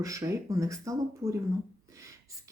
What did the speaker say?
Грошей у них стало порівну.